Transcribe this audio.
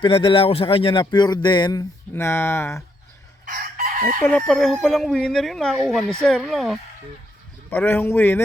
Pinadala ko sa kanya na pure din na ay pala pareho palang winner yung nakuha ni sir, no? Parehong winner.